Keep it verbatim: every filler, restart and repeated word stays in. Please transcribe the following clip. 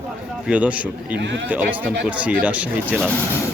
প্রিয় দর্শক, এই মুহূর্তে অবস্থান করছি রাজশাহী জেলার।